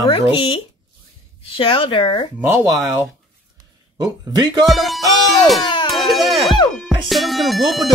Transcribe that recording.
Rookie. Shelter. Mawile. Oh, V card. Oh! Look at that! I said I was going to rope a.